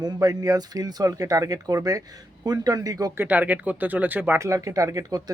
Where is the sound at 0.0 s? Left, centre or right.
Right.